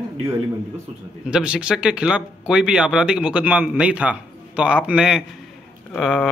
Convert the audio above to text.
Do elementary को सूचना दी। जब शिक्षक के खिलाफ कोई भी आपराधिक मुकदमा नहीं था तो आपने।